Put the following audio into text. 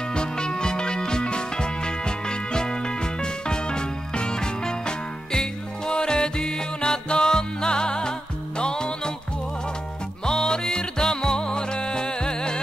Il cuore di una donna no, non può morir d'amore.